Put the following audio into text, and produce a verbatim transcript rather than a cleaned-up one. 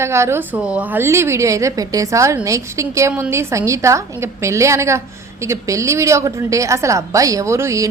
గారు so haldi video అయితే పెట్టేశారు. నెక్స్ట్ ఇంకేముంది, సంగీత ఇంకా పెళ్ళి అనగా ఇక పెళ్లి వీడియో ఒకటి ఉంటే అసలు అబ్బాయి ఎవరు ఏంటి?